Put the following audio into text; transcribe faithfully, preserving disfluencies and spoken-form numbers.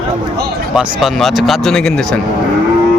পাঁচপান্ন। আচ্ছা, কার জন্য কিনতেছেন?